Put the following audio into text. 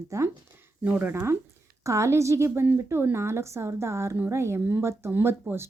ಅಂತ ನೋಡೋಣ. ಕಾಲೇಜಿಗೆ ಬಂದುಬಿಟ್ಟು 4689 ಪೋಸ್ಟ್.